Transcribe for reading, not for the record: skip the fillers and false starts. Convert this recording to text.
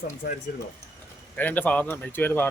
സംസാരിച്ചിരുന്നോ? ഞാൻ എന്റെ ഫാദർ, മരിച്ചുപോയ.